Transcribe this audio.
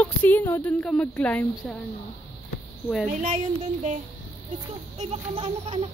Sino, dun ka mag-climb sa ano, web. May lion dun, be. Let's go. Ay, baka maano ka, anak.